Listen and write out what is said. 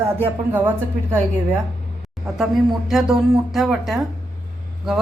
आधी आपण गव्हाचं पीठ काय घेऊया. आता मी दोन मोठ्या वाट्या.